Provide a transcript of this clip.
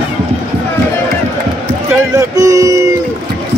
Telepoen!